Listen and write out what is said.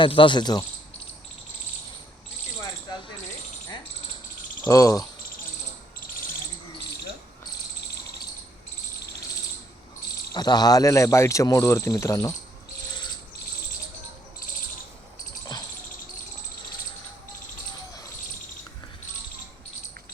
असायचो. हो, आता हा आलेला आहे बाईटच्या मोडवरती मित्रांनो.